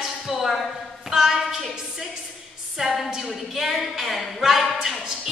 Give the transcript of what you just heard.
4, 5, kick 6, 7, do it again, and right touch.